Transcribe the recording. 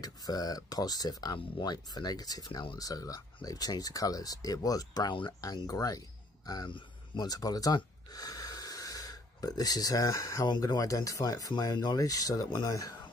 For positive and white for negative now on solar. They've changed the colours. It was brown and grey once upon a time. But this is how I'm going to identify it for my own knowledge, so that when I